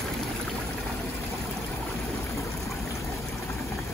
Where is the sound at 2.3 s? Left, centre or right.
Centre.